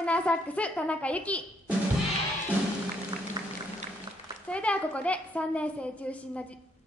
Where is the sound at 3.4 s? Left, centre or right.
Centre.